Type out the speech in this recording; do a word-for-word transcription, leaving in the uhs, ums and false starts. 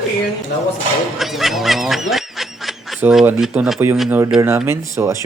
So, andito na po yung in-order namin. So, as